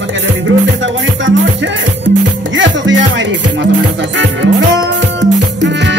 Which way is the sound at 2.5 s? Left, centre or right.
Right.